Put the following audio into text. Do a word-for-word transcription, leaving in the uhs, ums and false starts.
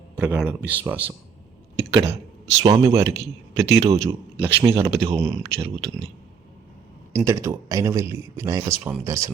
ప్రగాఢ విశ్వాసం. ఇక్కడ స్వామివారికి ప్రతిరోజు లక్ష్మీ గణపతి హోమం జరుగుతుంది. ఇంతటితో అయినవెల్లి వినాయక స్వామి దర్శనం.